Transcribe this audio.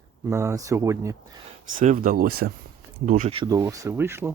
На сьогодні все вдалося. Дуже чудово все вийшло.